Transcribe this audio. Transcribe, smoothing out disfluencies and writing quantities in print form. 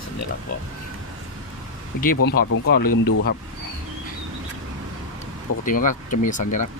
สัญลักษณ์บอก เมื่อกี้ผมถอดผมก็ลืมดูครับ ปกติมันก็จะมีสัญลักษณ์